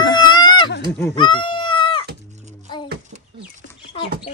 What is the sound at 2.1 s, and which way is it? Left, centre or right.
Cat, right.